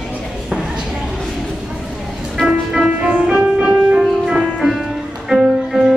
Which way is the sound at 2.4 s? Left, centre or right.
Centre.